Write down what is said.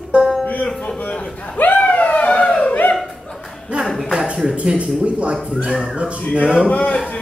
Beautiful, baby. Now that we got your attention, we'd like to let you know.